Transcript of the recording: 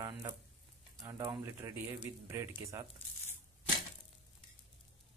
अंडा omelette ready है with bread के साथ।